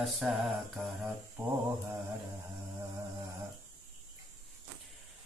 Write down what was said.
Sakarat pohara.